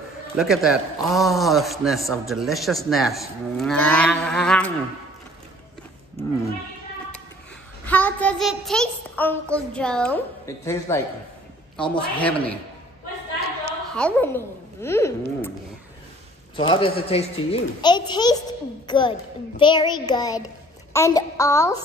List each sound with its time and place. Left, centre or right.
0.4 s a man's voice: centre
7.8 s a man's voice: centre
13.7 s a woman's voice: centre
16.5 s a child's voice: centre